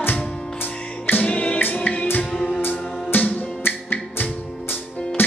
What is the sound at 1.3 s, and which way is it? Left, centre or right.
Choir, centre.